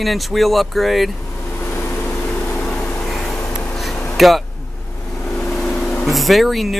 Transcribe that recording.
Inch wheel upgrade. Got very new.